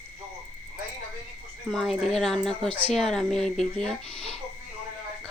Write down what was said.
মা এদিকে রান্না করছে আর আমি এদিকে।